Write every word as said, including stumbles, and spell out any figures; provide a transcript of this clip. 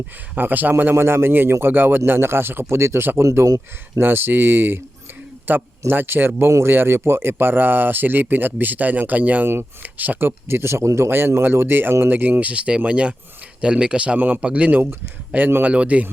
Ah, kasama naman namin ngayon yung kagawad na nakasaka po dito sa Kundong na si Top Natcher Bong Riario po eh, para silipin at bisitahin ang kanyang sakop dito sa Kundong. Ayan mga lodi ang naging sistema niya dahil may kasama ng paglinog. Ayan mga lodi.